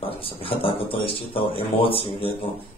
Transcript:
Barem sam ja tako to iščitao, emociju jednu.